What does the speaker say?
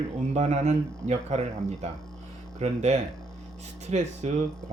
운반하는 역할을 합니다. 그런데 스트레스,